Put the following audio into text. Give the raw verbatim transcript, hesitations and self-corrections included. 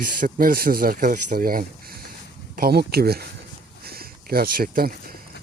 Hissetmelisiniz arkadaşlar yani. Pamuk gibi. Gerçekten.